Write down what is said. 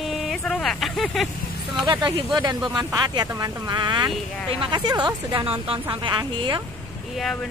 Seru nggak? Semoga terhibur dan bermanfaat ya teman-teman. Iya. Terima kasih loh sudah nonton sampai akhir. Iya.